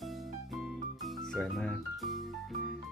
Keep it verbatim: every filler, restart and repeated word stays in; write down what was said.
สวยมาก